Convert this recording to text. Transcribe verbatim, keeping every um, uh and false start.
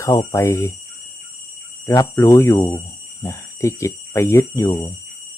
เข้าไป รับรู้อยู่นะที่จิตไปยึดอยู่